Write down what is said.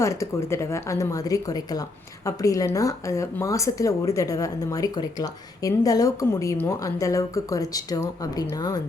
வாரத்துக்கு ஒரு தடவை அந்த மாதிரி குறைக்கலாம். அப்படி இல்லைன்னா மாதத்துல ஒரு தடவை அந்த மாதிரி குறைக்கலாம். எந்த அளவுக்கு முடியுமோ அந்த அளவுக்கு குறைச்சிட்டோம் அப்படின்னா வந்து.